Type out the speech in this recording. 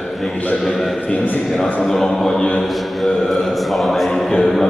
Mégis egy film, szintén azt gondolom, hogy valamelyik.